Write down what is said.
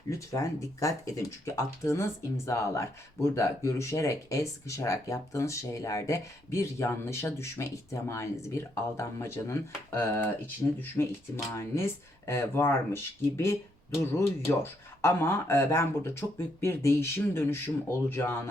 Lütfen dikkat edin. Çünkü attığınız imzalar, burada görüşerek, el sıkışarak yaptığınız şeylerde bir yanlışa düşme ihtimaliniz, bir aldanmacanın içine düşme ihtimaliniz varmış gibi duruyor. Ama ben burada çok büyük bir değişim dönüşüm olacağına